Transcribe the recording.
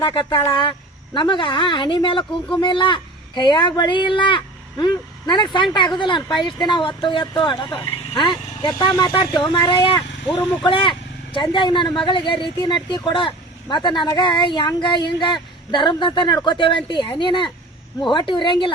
ಮಾಡಕತ್ತಾಳ. ನಮಗ ಹಣಿ ಮೇಲೆ ಕುಂಕುಮ ಇಲ್ಲ, ಕೈಯಾಗ ಬಳಿ ಇಲ್ಲ. ನನಗ್ ಸಂಕಟ ಆಗುದಿಲ್ಲ ಅನ್ಪ. ಇಷ್ಟ ದಿನ ಹೊತ್ತು ಎತ್ತು ಹೊಡೋದು. ಎತ್ತ ಮಾತಾಡ್ತೇವ ಮಾರಾಯ, ಊರು ಮುಕ್ಕಳೆ. ಚಂದಾಗಿ ನನ್ನ ಮಗಳಿಗೆ ರೀತಿ ನಡ್ತಿ ಕೊಡು. ಮತ್ತ ನನಗ ಹೆಂಗ ಹಿಂಗ ಧರ್ಮದಂತ ನಡ್ಕೋತೇವಂತಿ ನೀನು? ಹೊಟ್ಟಿ ಉರಿಯಂಗಿಲ್ಲ.